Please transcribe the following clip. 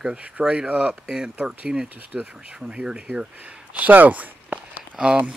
Go straight up and 13 inches difference from here to here. So,